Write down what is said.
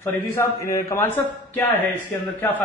फरीदी साहब, कमाल साहब, क्या है इसके अंदर, क्या?